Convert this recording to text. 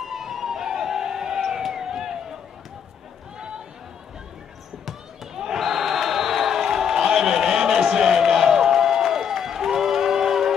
Ivan Anderson.